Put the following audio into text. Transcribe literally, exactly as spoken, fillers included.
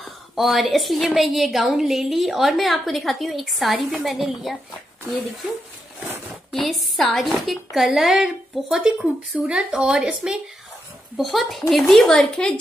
और इसलिए मैं ये गाउन ले ली। और मैं आपको दिखाती हूँ, एक साड़ी भी मैंने लिया। ये देखिए, ये साड़ी के कलर बहुत ही खूबसूरत और इसमें बहुत हेवी वर्क है।